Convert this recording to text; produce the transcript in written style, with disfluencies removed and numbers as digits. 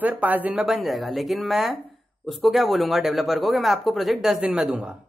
5 दिन में बन जाएगा, लेकिन मैं उसको क्या बोलूंगा डेवलपर को कि मैं आपको प्रोजेक्ट 10 दिन में दूंगा।